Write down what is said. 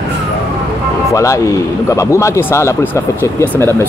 Vwala, e nou kapab remake sa, lapolis k ap fè tchèk pyès, medam, mesye.